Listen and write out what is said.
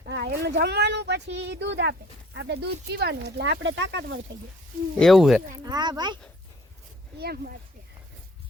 હા, એમનું જમવાનું, પછી દૂધ આપે, આપણે દૂધ પીવાનું, એટલે આપણે તાકાતવર થઈ જાય. એવું છે? હા ભાઈ, એમ વાત છે.